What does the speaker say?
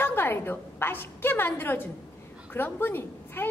과일도 맛있게 만들어준 그런 분이.